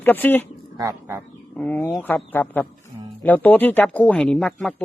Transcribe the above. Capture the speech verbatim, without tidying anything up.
กับสี่ ครับครับ อ๋อครับครับครับ อืม แล้วตัวที่จับคู่ให้นี่มักมัก